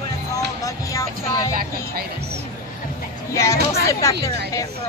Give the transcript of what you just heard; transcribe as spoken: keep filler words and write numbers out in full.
When it's all muggy I turned my back on outside, he Titus. Yeah, he'll sit back there and pant for